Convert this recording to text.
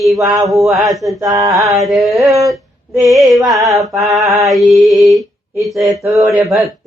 वाहू संसार देवा पायी, हिच थोर भक्ती.